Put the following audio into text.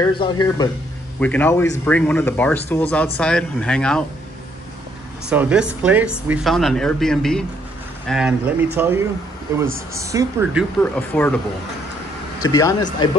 Out here, but we can always bring one of the bar stools outside and hang out. So this place we found on Airbnb, and let me tell you, it was super duper affordable. To be honest, I booked